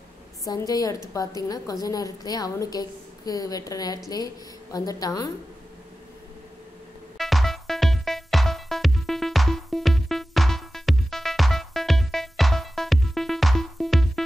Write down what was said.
சஞ்சய் அடுத்து பார்த்தீங்கன்னா கொஞ்ச நேரத்துலேயே அவனும் கேக்கு வெட்டுற நேரத்துலேயே வந்துட்டான்.